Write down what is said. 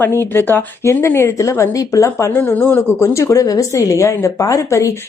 பண்ணிட்டு இருக்கா? எந்த நேரத்துல வந்து இப்படிலாம் பண்ணணும்னு உனக்கு கொஞ்சம் கூட விவசாயம் இல்லையா? இந்த பாரு பரி,